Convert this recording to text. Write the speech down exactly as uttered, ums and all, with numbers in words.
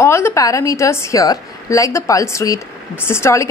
All the parameters here, like the pulse rate, systolic.